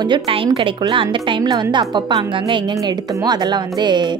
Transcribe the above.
கொஞ்சம் டைம் கிடைக்கும்ல, அந்த டைமில் வந்து அப்பப்போ அங்கங்கே எங்கெங்கே எடுத்தோமோ அதெல்லாம் வந்து.